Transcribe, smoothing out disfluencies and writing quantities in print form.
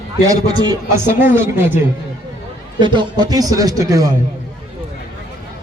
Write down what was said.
ત્યાર પછી આ સમૂહ લગ્ન છે એ તો અતિ શ્રેષ્ઠ કહેવાય.